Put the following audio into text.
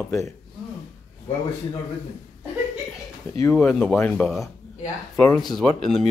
There. Why was she not with me? You were in the wine bar. Yeah. Florence is what? In the